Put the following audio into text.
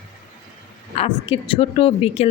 আজকে ছোট বিকেল।